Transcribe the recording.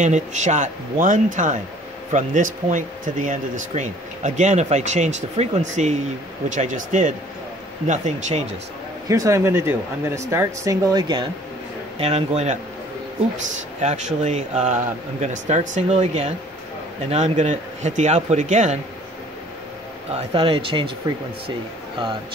And it shot one time from this point to the end of the screen. Again, if I change the frequency, which I just did, nothing changes. Here's what I'm going to do. I'm going to start single again, and I'm going to, oops, actually, I'm going to start single again, and now I'm going to hit the output again. I thought I had changed the frequency.